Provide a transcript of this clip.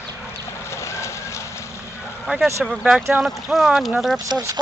All right, guys, so we're back down at the pond. Another episode of